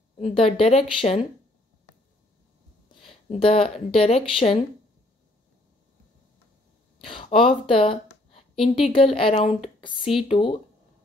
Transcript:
The direction of the integral around C2.